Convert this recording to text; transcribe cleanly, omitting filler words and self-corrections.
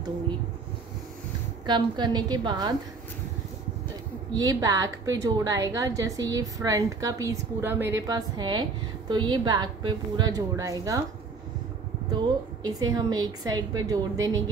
दूंगी। कम करने के बाद ये बैक पे जोड़ आएगा। जैसे ये फ्रंट का पीस पूरा मेरे पास है तो ये बैक पे पूरा जोड़ आएगा। तो इसे हम एक साइड पे जोड़ देने के।